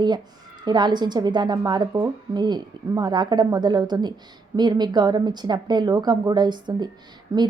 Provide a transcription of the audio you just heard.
మీరు ఆలోచించే విధానం మార్పు మీ రాకడం మొదలవుతుంది. మీరు మీకు గౌరవం ఇచ్చినప్పుడే లోకం కూడా ఇస్తుంది. మీరు.